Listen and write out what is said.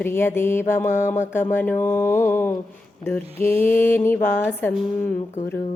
ప్రియదేవ మామకమనో దుర్గే నివాసం కురు.